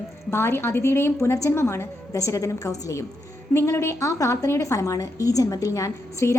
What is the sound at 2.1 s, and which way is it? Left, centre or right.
Speech, left.